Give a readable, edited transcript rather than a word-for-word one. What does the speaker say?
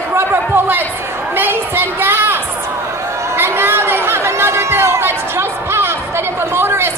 Rubber bullets, mace, and gas. And now they have another bill that's just passed that if a motorist